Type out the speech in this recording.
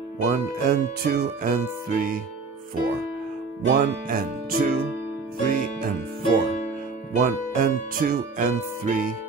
1 and 2 and 3, 4. 1 and 2, 3 and 4. 1 and 2 and 3.